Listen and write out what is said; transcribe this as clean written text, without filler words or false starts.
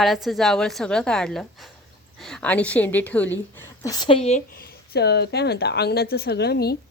बाळाचं जावळ सगळं काढलं आणि शेंडी ठेवली. तसं हे काय म्हणता, अंगणाचं सगळं मी.